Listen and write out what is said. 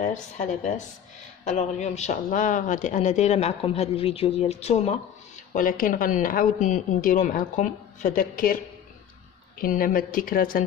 صحة لاباس. Alors اليوم ان شاء الله غادي أنا دايرة معكم هذا الفيديو ديال الثومه، ولكن غنعاود نديرو معكم. فذكر إنما الذكرى.